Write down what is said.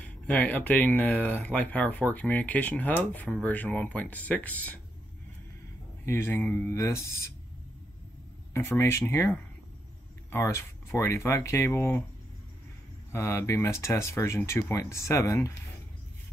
Alright, updating the LifePower 4 communication hub from version 1.6 using this information here, RS-485 cable, BMS test version 2.7.